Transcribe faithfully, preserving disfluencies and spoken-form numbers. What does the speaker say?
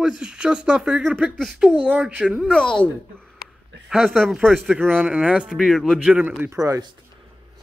It's just not fair. You're gonna pick the stool, aren't you? No! Has to have a price sticker on it, and it has to be legitimately priced.